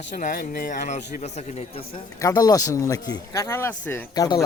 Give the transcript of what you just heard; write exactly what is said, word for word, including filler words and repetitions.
আসে না, এমনি আনারসি বেচা কিনে হইতেছে। কাঁঠালও আসে না নাকি? কাঁঠাল আছে। কাঁঠাল।